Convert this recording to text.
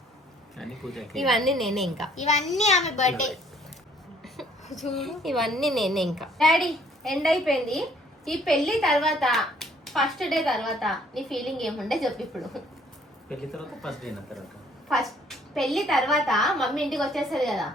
అన్ని పూజకి. ఇవన్నీ నేనే ఇంకా. ఇవన్నీ ఆమె బర్త్డే. ఇవన్నీ నేనే ఇంకా. డాడీ, ఎండ్ అయిపోయింది. ఈ పెళ్లి తర్వాత ఫస్ట్ డే తర్వాత నీ ఫీలింగ్ ఏముండే చెప్పు ఇప్పుడు. పెళ్లి తర్వాత ఫస్ట్ డే తర్వాత. ఫస్ట్ పెళ్లి తర్వాత మమ్మీ ఇంటికి వచ్చేస్తుంది కదా.